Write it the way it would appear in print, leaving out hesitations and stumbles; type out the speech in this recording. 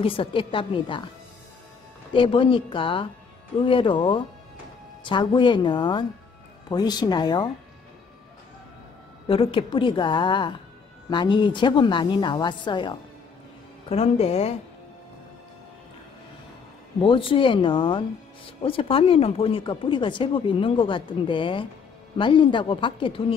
여기서 뗐답니다. 떼보니까 의외로 자구에는 보이시나요? 이렇게 뿌리가 많이 제법 많이 나왔어요. 그런데 모주에는 어젯밤에는 보니까 뿌리가 제법 있는 것 같던데 말린다고 밖에 두니.